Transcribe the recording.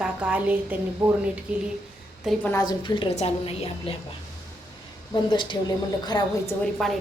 काका आले, त्यांनी बोर नीट केली, तरी पण अजून फिल्टर चालू नाही आहे आपल्या. बंदच ठेवले, म्हणलं खराब व्हायचं, वरी पाणी.